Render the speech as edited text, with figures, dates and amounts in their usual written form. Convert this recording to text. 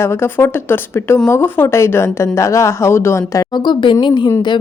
ಅವಾಗ ಫೋಟೋ ತೋರಿಸ್ಬಿಟ್ಟು ಮಗು ಫೋಟೋ ಇದು ಅಂತಂದಾಗ ಹೌದು ಅಂತ. ಮಗು ಬೆನ್ನಿನ ಹಿಂದೆ.